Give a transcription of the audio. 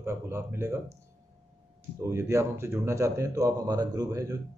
आपको लाभ मिलेगा। तो यदि आप हमसे जुड़ना चाहते हैं तो आप हमारा ग्रुप है जो।